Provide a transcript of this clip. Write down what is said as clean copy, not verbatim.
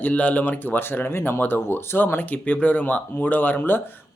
జిల్లాల్లో మనకి వర్షాలు అనేవి నమోదవ్వు. సో మనకి ఫిబ్రవరి మూడో వారంలో.